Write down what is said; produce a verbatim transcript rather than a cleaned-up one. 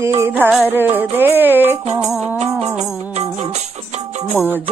जिधर देखूं मुझ।